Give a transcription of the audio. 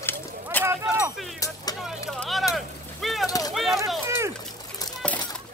Allez, Alexis, reste les gars, allez. Oui, Adam, oui, Adam.